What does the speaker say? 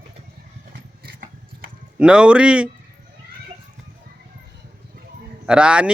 नवरी, राणी.